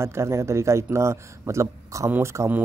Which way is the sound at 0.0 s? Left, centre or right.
Right.